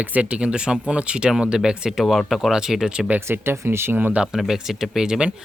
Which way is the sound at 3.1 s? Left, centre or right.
Right.